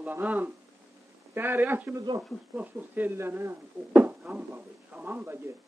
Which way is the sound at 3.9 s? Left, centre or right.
Right.